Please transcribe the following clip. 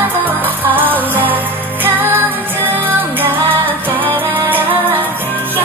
Welcome to my paradise.